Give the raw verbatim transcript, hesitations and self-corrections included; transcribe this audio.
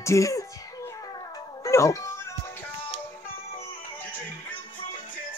Do? No.